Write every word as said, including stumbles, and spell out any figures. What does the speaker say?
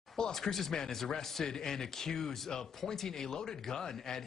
Well, Las Cruces man is arrested and accused of pointing a loaded gun at